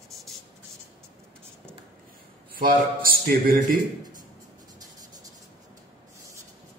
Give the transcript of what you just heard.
For stability.